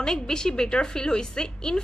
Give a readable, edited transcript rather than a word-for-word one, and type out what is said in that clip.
অনেক বেশি better feel হয়েছে। ইন।